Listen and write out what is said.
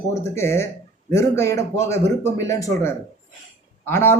போகிறதுக்கு வெறும் கையோட போக விருப்பம் இல்லைன்னு சொல்கிறாரு. ஆனாலும்.